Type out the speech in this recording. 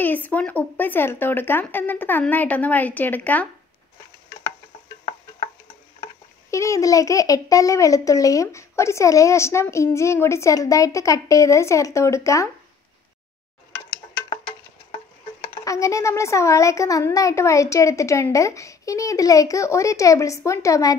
Teaspoon ഉപ്പ് ചേർത്ത് കൊടുക്കാം. എന്നിട്ട് നന്നായിട്ടൊന്ന് വഴറ്റിയെടുക്കാം. ഇനി ഇതിലേക്ക് 8 അല്ലി വെളുത്തുള്ളിയും ഒരു ചെറിയ കഷ്ണം ഇഞ്ചിയും കൂടി ചെറുതായിട്ട് കട്ട് ചെയ്ത് ചേർത്ത് കൊടുക്കാം. അങ്ങനെ നമ്മൾ സവാളയൊക്കെ നന്നായിട്ട് വഴറ്റിയെടുത്തിട്ടുണ്ട്. ഇനി ഇതിലേക്ക് 1 table spoon tomato